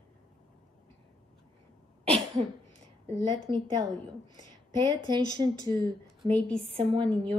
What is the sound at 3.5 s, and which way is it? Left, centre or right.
Speech, centre.